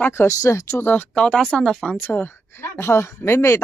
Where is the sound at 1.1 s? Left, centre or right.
Centre.